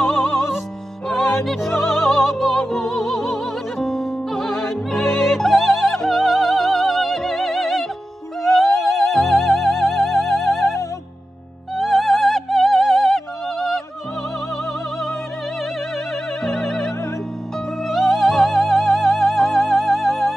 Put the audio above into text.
And chop our wood, and make a garden grow. And make a garden grow.